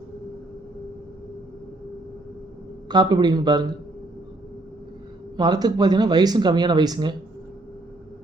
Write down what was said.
காப்பு எப்படிங்கன்னு பாருங்கள். மரத்துக்கு பார்த்தீங்கன்னா வயசும் கம்மியான வயசுங்க.